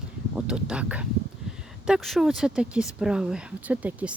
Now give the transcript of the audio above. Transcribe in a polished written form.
Ото так. Так що оце такі справи. Оце такі.